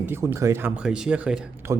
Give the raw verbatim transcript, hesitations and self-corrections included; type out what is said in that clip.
ที่คุณเคยทำเคยเชื่อเคยทน